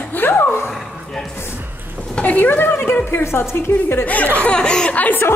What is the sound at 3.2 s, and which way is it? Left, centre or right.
Speech, left.